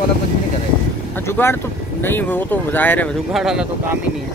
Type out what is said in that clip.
वाला कुछ नहीं करेगा। हाँ, जुगाड़ तो नहीं, वो तो जाहिर है जुगाड़ वाला तो काम ही नहीं है।